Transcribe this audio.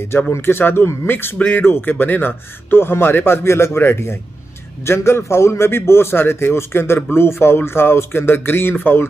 जब उनके साथ वो मिक्स ब्रीड होके बने ना, तो हमारे पास भी अलग वैरायटी आई। जंगल फाउल में भी बहुत सारे थे, उसके अंदर ब्लू फाउल था, उसके अंदर ग्रीन फाउल।